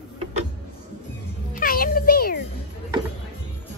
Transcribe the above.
Hi, I'm a bear.